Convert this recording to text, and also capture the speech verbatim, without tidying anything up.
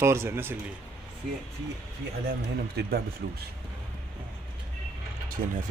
صور زي الناس اللي في في في علامة هنا بتتباع بفلوس. فينها؟